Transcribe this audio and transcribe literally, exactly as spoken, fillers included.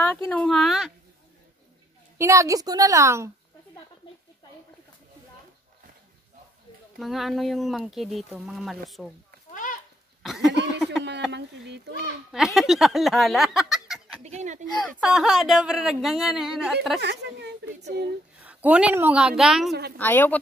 Kinuha. Hinagis ko na lang. Kasi dapat may stick tayo kasi takot sila. Mga ano yung monkey dito, mga malusog. Malinis yung mga monkey dito. Lala. Bigay natin yung pretzel. Ah, dapat nagnganga na yan, atras. Asan yung pretzel? Kunin mo nga, gang. Ayaw ko.